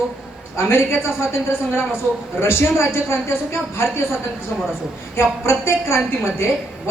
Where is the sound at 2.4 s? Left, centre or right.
Left.